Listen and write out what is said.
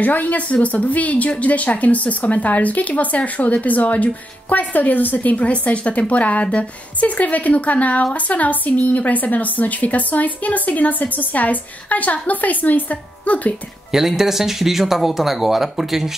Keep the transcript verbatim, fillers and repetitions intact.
Joinha se você gostou do vídeo, de deixar aqui nos seus comentários o que que você achou do episódio, quais teorias você tem pro restante da temporada, se inscrever aqui no canal, acionar o sininho pra receber nossas notificações e nos seguir nas redes sociais. A gente tá no Face, no Insta, no Twitter. E é interessante que Legion tá voltando agora, porque a gente